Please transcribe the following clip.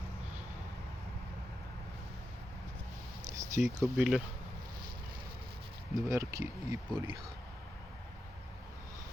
Стійка біля дверки і поріг.